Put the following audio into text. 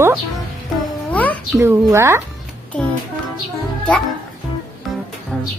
2, 3,